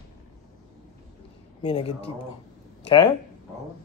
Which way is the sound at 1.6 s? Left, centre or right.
Centre.